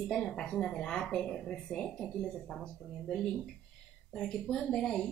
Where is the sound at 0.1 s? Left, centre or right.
Centre.